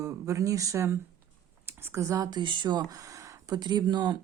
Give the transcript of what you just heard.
Верніше сказати, що потрібно.